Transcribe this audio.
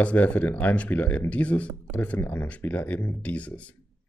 Das wäre für den einen Spieler eben dieses oder für den anderen Spieler eben dieses.